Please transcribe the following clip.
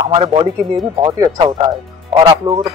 हमारे बॉडी के लिए भी बहुत ही अच्छा होता है। और आप लोगों को तो